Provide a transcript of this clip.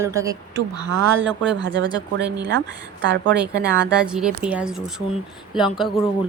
আলুটাকে একটু ভালো করে ভাজা ভাজা করে নিলাম। তারপর এখানে আদা, জিরে, পেঁয়াজ, রসুন, লঙ্কা গুঁড়ো,